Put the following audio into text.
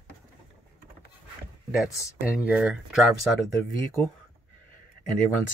That's in your driver's side of the vehicle, and they run